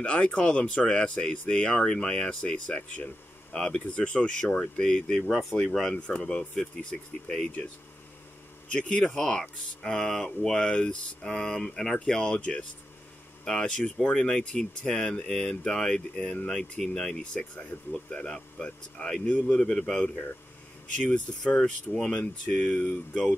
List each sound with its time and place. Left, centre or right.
0.0 s speech: centre
8.6 s speech: centre
14.0 s speech: centre